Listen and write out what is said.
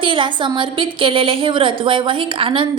तिला समर्पित केलेले हे व्रत वैवाहिक आनंद.